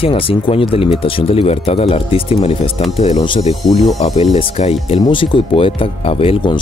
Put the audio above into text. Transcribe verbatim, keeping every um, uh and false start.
A cinco años de limitación de libertad al artista y manifestante del once de julio Abel Lescay. El músico y poeta Abel González.